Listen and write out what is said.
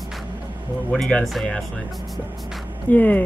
What do you got to say, Ashley? Yay.